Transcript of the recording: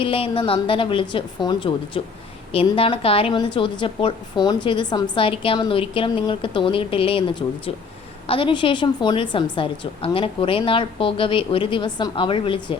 എന്ന് നന്ദന വിളിച്ച് ഫോൺ ചോദിച്ചു. എന്താണ് കാര്യമെന്ന് ചോദിച്ചപ്പോൾ ഫോൺ ചെയ്ത് സംസാരിക്കാമെന്നൊരിക്കലും നിങ്ങൾക്ക് തോന്നിയിട്ടില്ലേ എന്ന് ചോദിച്ചു. അതിനുശേഷം ഫോണിൽ സംസാരിച്ചു. അങ്ങനെ കുറേ നാൾ പോകവേ ഒരു ദിവസം അവൾ വിളിച്ച്.